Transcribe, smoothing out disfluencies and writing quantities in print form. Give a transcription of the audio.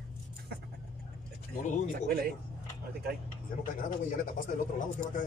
No lo dudo ni poquito. Sacuela ahí. A ver si cae. Ya no cae nada, güey. Ya le tapaste del otro lado. ¿Qué va a caer?